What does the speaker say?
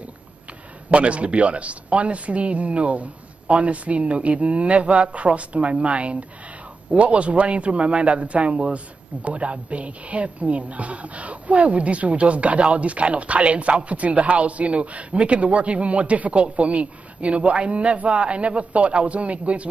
Honestly, be honest. Honestly, no. Honestly, no. It never crossed my mind. What was running through my mind at the time was, God, I beg, help me now. Why would these people just gather all these kind of talents and put in the house, making the work even more difficult for me? But I never thought I was going to